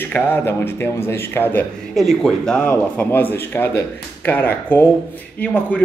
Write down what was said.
Escada, onde temos a escada helicoidal, a famosa escada caracol, e uma